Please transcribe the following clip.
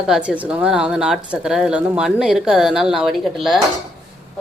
காய்ச்சி வச்சுக்கோங்க. நான் வந்து நாட்டு சர்க்கரை, இதில் வந்து மண் இருக்காது, அதனால் நான் வடிகட்டலை.